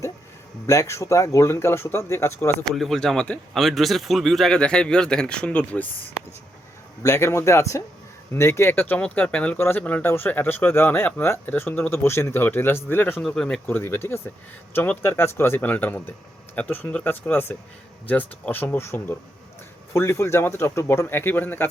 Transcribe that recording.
Black সুতা, golden colour সুতা দিয়ে কাজ করা আছে ফুললি ফুল জামাতে। আমি ড্রেসের ফুল ভিউটা আগে দেখাই ভিউয়ার্স। দেখেন কি সুন্দর ড্রেস, ব্ল্যাকের মধ্যে আছে। নেকে একটা চমৎকার প্যানেল করা আছে। প্যানেলটা অবশ্যই অ্যাটাচ করে দেওয়া নাই, আপনারা এটা সুন্দর মতো বসিয়ে নিতে হবে। টেলার্স দিলে এটা সুন্দর করে মেক করে দিবে, ঠিক আছে? চমৎকার কাজ করা আছে প্যানেলটার মধ্যে, এত সুন্দর কাজ করা আছে, জাস্ট অসম্ভব সুন্দর। ফুললি ফুল জামাতে top to bottom একই প্যাটার্নে কাজ।